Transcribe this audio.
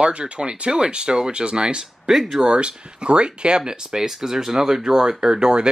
Larger 22-inch stove, which is nice. Big drawers, great cabinet space because there's another drawer or door there.